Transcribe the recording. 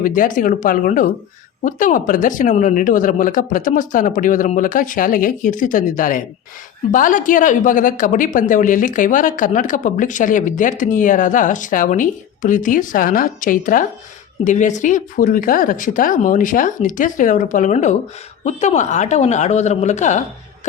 ವಿದ್ಯಾರ್ಥಿಗಳು ಪಾಲ್ಗೊಂಡು ಉತ್ತಮ ಪ್ರದರ್ಶನವನ್ನು ನೀಡುವುದರ ಮೂಲಕ ಪ್ರಥಮ ಸ್ಥಾನ ಪಡೆಯುವುದರ ಮೂಲಕ ಶಾಲೆಗೆ ಕೀರ್ತಿ ತಂದಿದ್ದಾರೆ. ಬಾಲಕಿಯರ ವಿಭಾಗದ ಕಬಡ್ಡಿ ಪಂದ್ಯಾವಳಿಯಲ್ಲಿ ಕೈವಾರ ಕರ್ನಾಟಕ ಪಬ್ಲಿಕ್ ಶಾಲೆಯ ವಿದ್ಯಾರ್ಥಿನಿಯರಾದ ಶ್ರಾವಣಿ, ಪ್ರೀತಿ, ಸಹನಾ, ಚೈತ್ರ, ದಿವ್ಯಶ್ರೀ, ಪೂರ್ವಿಕಾ, ರಕ್ಷಿತಾ, ಮೌನಿಷಾ, ನಿತ್ಯಶ್ರೀ ಅವರು ಪಾಲ್ಗೊಂಡು ಉತ್ತಮ ಆಟವನ್ನು ಆಡುವುದರ ಮೂಲಕ.